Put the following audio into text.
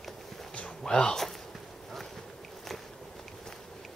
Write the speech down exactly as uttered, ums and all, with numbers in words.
Twelve.